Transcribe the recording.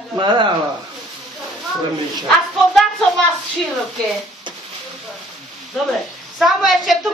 Ма, А спода цо ма широке. Добре. Само ešte tu.